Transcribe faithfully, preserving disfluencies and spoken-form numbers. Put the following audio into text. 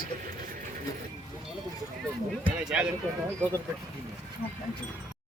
జాగ్రత్త.